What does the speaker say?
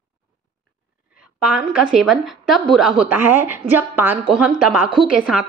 पान का सेवन तब बुरा होता है जब पान को हम तंबाकू के साथ।